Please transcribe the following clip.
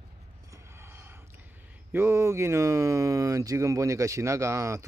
여기는 지금 보니까 신화가.